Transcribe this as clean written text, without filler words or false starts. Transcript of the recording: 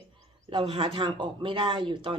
เราหาทางออกไม่ได้อยู่ตอน